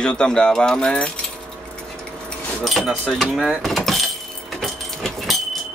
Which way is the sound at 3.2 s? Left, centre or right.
Centre.